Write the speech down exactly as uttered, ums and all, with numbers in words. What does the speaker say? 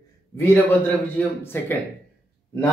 Veerabhadra Vijayam second.